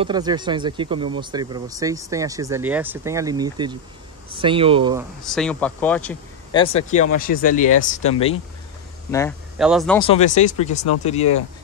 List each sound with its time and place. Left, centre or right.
0.0 s speech: centre
5.2 s speech: centre
9.1 s speech: centre
10.0 s speech: centre